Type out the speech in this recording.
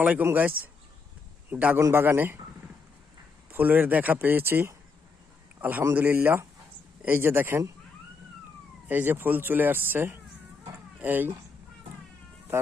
আলাইকুম guys, dragon বাগানে ফুলের দেখা পেয়েছি আলহামদুলিল্লাহ। এই যে দেখেন, এই যে ফুল চলে আসছে। এই।